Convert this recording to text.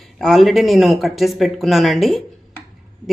Already నేను cut చేసి పెట్టుకున్నానండి.